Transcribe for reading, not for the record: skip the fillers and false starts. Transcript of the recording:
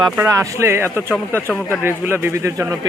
আপনারা আসলে এত চমৎকার চমৎকার ড্রেসগুলো বেবিদের জন্য।